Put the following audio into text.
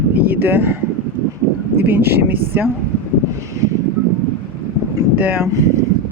Їде в інші місця, де.